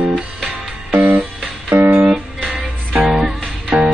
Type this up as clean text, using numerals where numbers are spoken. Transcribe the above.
Midnight sky.